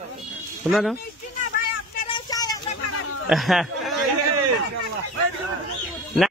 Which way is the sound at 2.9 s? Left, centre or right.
Left.